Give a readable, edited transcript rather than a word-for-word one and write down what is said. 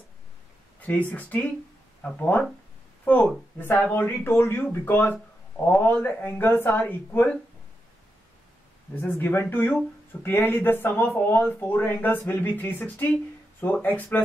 360 upon 4. This I have already told you because all the angles are equal. This is given to you. So clearly the sum of all four angles will be 360. So x plus